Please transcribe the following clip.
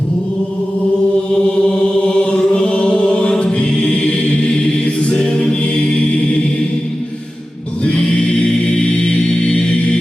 Боротьбі земній.